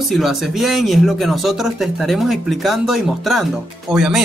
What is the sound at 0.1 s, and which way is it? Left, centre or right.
Speech, centre.